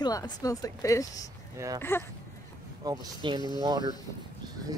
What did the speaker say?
Lot smells like fish. Yeah. All the standing water.